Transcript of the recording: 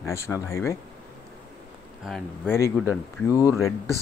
National Highway, and very good and pure red.